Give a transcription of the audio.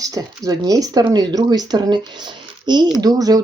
З однієї сторони, з другої сторони. І йду вже.